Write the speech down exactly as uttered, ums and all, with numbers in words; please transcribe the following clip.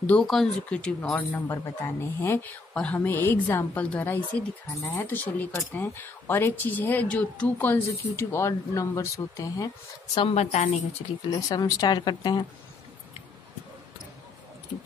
दो consecutive odd number बताने हैं और हमें एग्जाम्पल द्वारा इसे दिखाना है। तो चलिए करते हैं। और एक चीज़ है, जो to consecutive odd numbers होते हैं सम बताने का, चलिए पहले सम स्टार्ट करते हैं।